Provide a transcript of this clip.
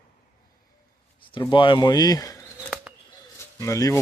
Стрибаємо і наліво.